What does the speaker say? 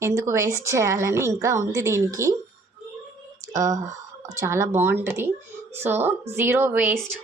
ఎందుకు వేస్ట్ చేయాలని ఇంకా ఉంది దీనికి. చాలా బాగుంటుంది. So zero waste.